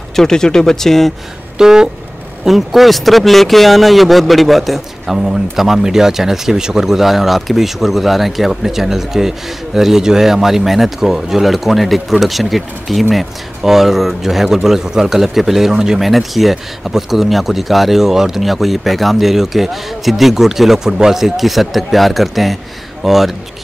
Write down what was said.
छोटे छोटे बच्चे हैं, तो उनको इस तरफ लेके आना ये बहुत बड़ी बात है। हम उन तमाम मीडिया चैनल्स के भी शुक्रगुजार हैं और आपके भी शुक्रगुजार हैं कि आप अपने चैनल के ज़रिए जो है हमारी मेहनत को, जो लड़कों ने, डिग प्रोडक्शन की टीम ने और जो है गुल बलोच फुटबॉल क्लब के प्लेयरों ने जो मेहनत की है, आप उसको दुनिया को दिखा रहे हो और दुनिया को ये पैगाम दे रहे हो कि सिद्दीक गोठ के लोग फुटबॉल से किस हद तक प्यार करते हैं और।